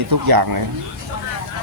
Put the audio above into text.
ทุกอย่างเลย